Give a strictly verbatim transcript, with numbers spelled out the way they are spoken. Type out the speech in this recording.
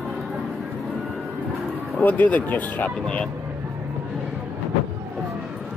We'll do the gift shop in the end.